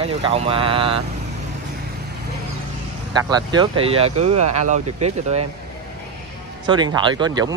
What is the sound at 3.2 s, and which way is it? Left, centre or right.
Speech, centre.